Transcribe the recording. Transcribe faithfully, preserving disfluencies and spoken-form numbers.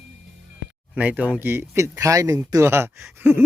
ไหนตัวเมื่อกี้ปิดท้ายหนึ่งตัว